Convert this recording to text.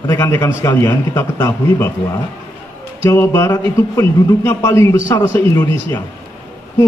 Rekan-rekan sekalian, kita ketahui bahwa Jawa Barat itu penduduknya paling besar se-Indonesia.